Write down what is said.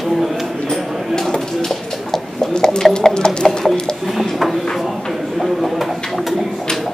Just a little bit of what we've seen from this offense here over the last 2 weeks.